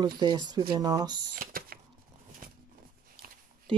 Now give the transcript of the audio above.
Of this within us. The